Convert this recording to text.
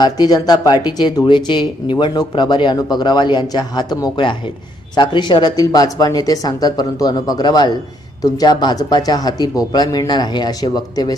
भारतीय जनता पार्टीचे धुळेचे निवडणूक प्रभारी अनुप अग्रवाल यांच्या हात मोकळे आहेत. साक्री शहरातील भाजपा नेते सांगतात, परंतु अनुप अग्रवाल तुमच्या भाजपाच्या हाती भोपळा मिळणार आहे, असे वक्तव्य.